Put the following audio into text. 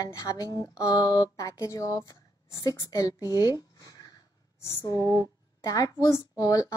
And having a package of 6 LPA. So that was all.